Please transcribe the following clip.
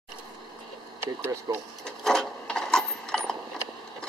Okay, Chris, go.